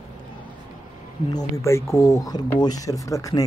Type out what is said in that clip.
नोमी भाई को खरगोश सिर्फ रखने।